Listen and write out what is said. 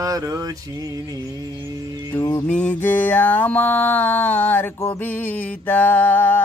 রচিনি। তুমি যে আমার কবিতা।